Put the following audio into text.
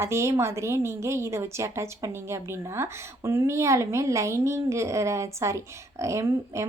அதே மாதிரியே நீங்கள் இதை வச்சு அட்டாச் பண்ணீங்க அப்படின்னா உண்மையாலுமே லைனிங்கு சாரி.